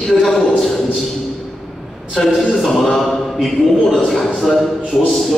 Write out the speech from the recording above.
一个叫做沉积，沉积是什么呢？你薄膜的产生所使用。